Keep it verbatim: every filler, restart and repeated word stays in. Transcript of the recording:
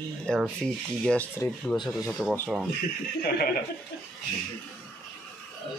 L V tiga strip dua satu satu nol.